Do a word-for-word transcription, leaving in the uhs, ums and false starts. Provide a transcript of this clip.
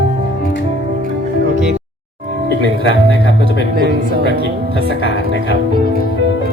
โอเค อีกหนึ่งครั้งนะครับก็จะเป็นคุณ หนึ่งสอง ประกิตทัศการนะครับ